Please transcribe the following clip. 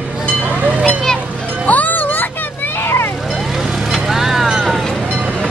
I can't. Oh, look at there! Wow.